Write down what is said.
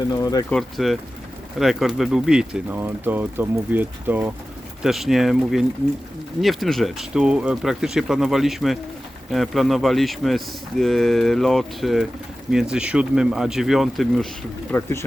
No, rekord by był bity, no to mówię, to też nie mówię, nie w tym rzecz. Tu praktycznie planowaliśmy lot między 7 a 9 już praktycznie.